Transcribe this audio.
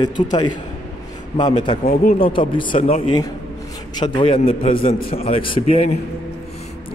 Tutaj mamy taką ogólną tablicę, no i przedwojenny prezydent Aleksy Bień.